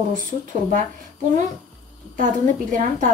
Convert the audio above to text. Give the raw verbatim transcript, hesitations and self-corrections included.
Borusu, turba. Bunun dadını bilirəm.